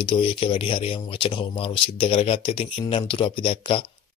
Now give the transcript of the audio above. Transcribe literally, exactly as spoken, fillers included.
ඒක වැඩි හරියම වචන හුවමාරු සිද්ධ කරගත්තා. ඉතින් ඉන් අනතුරුව අපි දැක්කා.